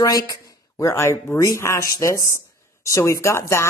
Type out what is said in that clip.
Strike, where I rehash this. So we've got that.